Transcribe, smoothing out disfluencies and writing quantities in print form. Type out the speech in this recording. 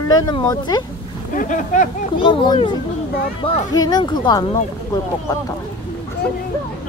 원래는 뭐지? 그건 뭔지. 걔는 그거 안 먹을 것 같아.